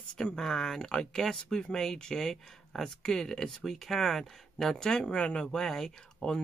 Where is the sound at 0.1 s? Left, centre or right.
Centre.